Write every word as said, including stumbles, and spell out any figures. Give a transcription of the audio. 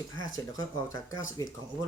สิบห้า เสร็จแล้วก็ออกจาก เก้าสิบเอ็ด ของ Over